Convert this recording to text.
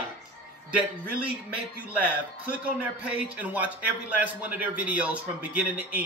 That really make you laugh. Click on their page and watch every last one of their videos from beginning to end.